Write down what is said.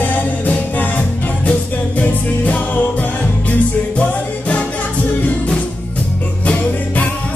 Saturday night, I guess that makes it alright. You say, what have I got to lose? But honey, I